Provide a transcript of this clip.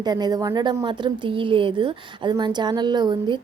అనేది వండడం మాత్రం తీయలేదు, అది మన ఛానల్లో ఉంది.